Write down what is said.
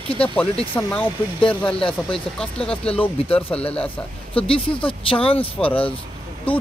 कितें पॉलिटिक्सान नांव पिड्डेर जाल्लें आसा पळय, कसले कसले लोक भितर सरलेले आसा. So this is the chance for us to.